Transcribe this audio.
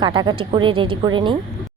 কাটাকাটি করে রেডি করে নিই।